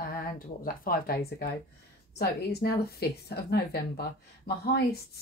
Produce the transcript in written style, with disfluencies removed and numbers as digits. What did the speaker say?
And what was that, 5 days ago. So it is now the 5th of November. My highest